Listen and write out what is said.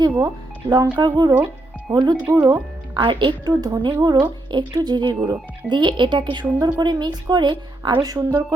দেব লঙ্কা গুঁড়ো, হলুদ গুঁড়ো আর একটু ধনে গুঁড়ো, একটু জিরে গুঁড়ো দিয়ে এটাকে সুন্দর করে মিক্স করে আরও সুন্দর করে।